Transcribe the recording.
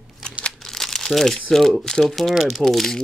So far I pulled